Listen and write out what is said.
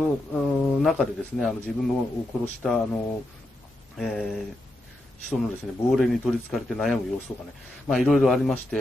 の中でですね、自分の殺した人のですね、亡霊に取りつかれて悩む様子とかね、まあ、いろいろありまして。